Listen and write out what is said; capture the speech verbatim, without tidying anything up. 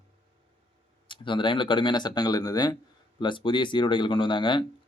So அந்த டைமில் கடுமையான சட்டங்கள் இருந்தது. ப்ளஸ் புதிய சீருடைகள் கொண்டு வந்தாங்க.